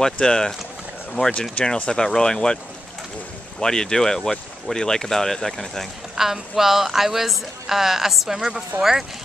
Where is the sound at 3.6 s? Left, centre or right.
Centre.